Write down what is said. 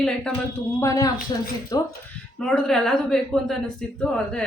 ಐಟಮಲ್ಲಿ ತುಂಬಾ ಆಪ್ಷನ್ಸ್ ಇತ್ತು. ನೋಡಿದ್ರೆ ಎಲ್ಲದೂ ಬೇಕು ಅಂತ ಅನ್ನಿಸ್ತಿತ್ತು, ಆದರೆ.